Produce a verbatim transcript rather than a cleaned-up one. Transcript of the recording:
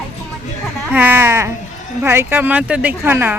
হ্যাঁ, ভাই কা মত দিখানা।